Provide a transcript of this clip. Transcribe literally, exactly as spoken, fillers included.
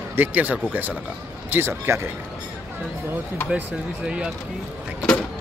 देखते हैं सर को कैसा लगा। जी सर, क्या कहेंगे? सर बहुत ही बेस्ट सर्विस रही आपकी। Thank you.